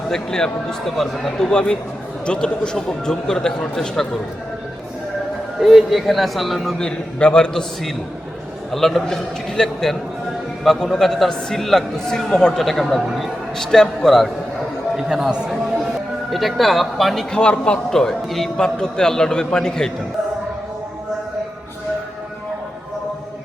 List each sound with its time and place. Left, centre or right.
0.1 s a man's voice: centre
5.6 s a man's voice: centre
6.7 s a man's voice: centre
8.7 s a man's voice: centre
14.9 s a man's voice: centre
17.3 s a man's voice: centre